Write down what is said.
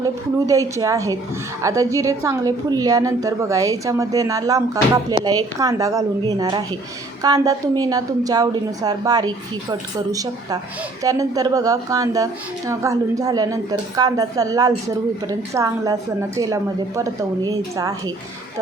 फुलू द्यायचे आहेत. आता जिरे चांगले फुलल्यानंतर बघा याच्यामध्ये ना लांबका कापलेला एक कांदा घालून घेणार आहे. कांदा तुम्ही ना तुमच्या आवडीनुसार बारीकही कट करू शकता. त्यानंतर बघा कांदा घालून झाल्यानंतर कांदाचा लालसर होईपर्यंत चांगला असं ना तेलामध्ये परतवून घ्यायचा आहे.